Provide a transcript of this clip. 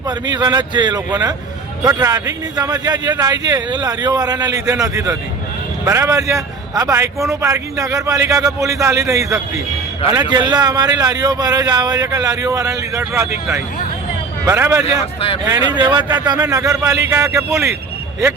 Permission જ છે એ લોકોને. તો ટ્રાફિકની સમસ્યા જે થાય છે એ લારીઓવાળાના લીધે નથી થતી, બરાબર છે? આ બાઇકોનું પાર્કિંગ નગરપાલિકા કે પોલીસ હાલી નહીં શકતી અને છેલ્લા અમારી લારીઓ પર જ આવે છે કે લારીઓવાળાના લીધે ટ્રાફિક થાય છે, બરાબર છે? એની વ્યવસ્થા તમે નગરપાલિકા કે પોલીસ એ.